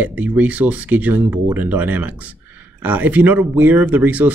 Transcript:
At the Resource Scheduling Board in Dynamics. If you're not aware of the Resource